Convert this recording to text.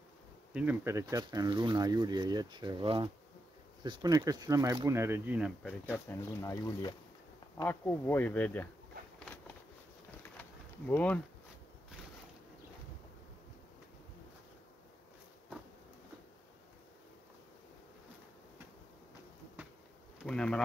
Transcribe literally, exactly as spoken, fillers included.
Fiind împerecheată în luna iulie, e ceva. Se spune că sunt cele mai bune regine împerecheate în luna iulie. Acum voi vedea. Bun. Punem